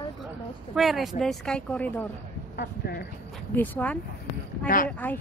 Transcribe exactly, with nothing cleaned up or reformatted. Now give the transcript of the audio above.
Where is the Sky Corridor? Up there. This one? I, I.